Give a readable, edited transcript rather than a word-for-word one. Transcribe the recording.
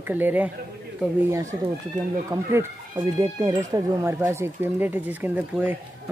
कर ले रहे हैं। तो अभी यहाँ से तो हो चुके हैं हम लोग कंप्लीट। अभी देखते हैं रास्ता जो हमारे पास एक पेमलेट है जिसके अंदर पूरे।